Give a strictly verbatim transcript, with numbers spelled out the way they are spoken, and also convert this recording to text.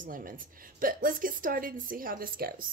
Lemons. But let's get started and see how this goes.